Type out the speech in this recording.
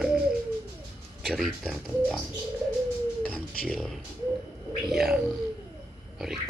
Cerita tentang kancil yang berikut.